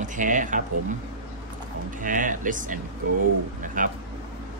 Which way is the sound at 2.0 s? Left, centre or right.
Right.